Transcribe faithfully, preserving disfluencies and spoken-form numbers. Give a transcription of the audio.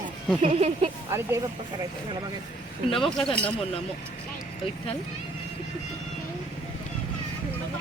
अरे जय बाप्पा करायचं मला बघायचं. नमो कसा नमो नमो विठ्ठल.